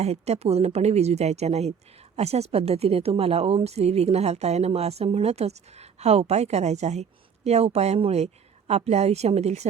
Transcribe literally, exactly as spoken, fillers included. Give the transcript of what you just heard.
आहेत त्या पूर्णपणे विझू द्यायच्या नाहीत. अशाच पद्धतीने तुम्हाला ओम श्री विघ्नहर्ताय नमः असं म्हणतच हा उपाय करायचा आहे. या उपायामुळे आपल्या आयुष्यामधील.